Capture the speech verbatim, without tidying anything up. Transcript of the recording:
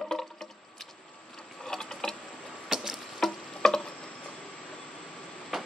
(no speech)